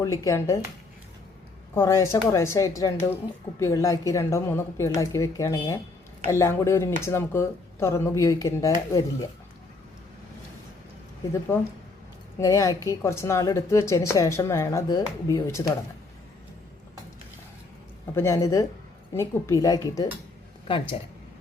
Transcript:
കൊള്ളിക്കാണ്ട് കുറേശ്ശെ കുറേശ്ശെ ആയിട്ട് രണ്ട് കുപ്പികളിലാക്കി, രണ്ടോ മൂന്നോ കുപ്പികളിലാക്കി വെക്കുകയാണെങ്കിൽ എല്ലാം കൂടി ഒരുമിച്ച് നമുക്ക് തുറന്ന് ഉപയോഗിക്കേണ്ട വരില്ല. ഇതിപ്പോൾ ഇങ്ങനെ ആക്കി കുറച്ച് നാളെടുത്ത് വെച്ചതിന് ശേഷം വേണം അത് ഉപയോഗിച്ച് തുടങ്ങാൻ. അപ്പോൾ ഞാനിത് ഇനി കുപ്പിയിലാക്കിയിട്ട് കാണിച്ചു തരാം.